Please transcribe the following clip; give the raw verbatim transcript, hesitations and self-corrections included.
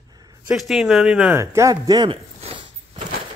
sixteen ninety-nine. God damn it.